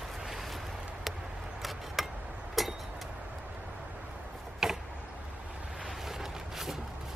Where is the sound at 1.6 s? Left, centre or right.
Centre.